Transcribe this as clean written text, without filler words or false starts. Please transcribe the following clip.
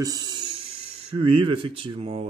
Suivent, effectivement.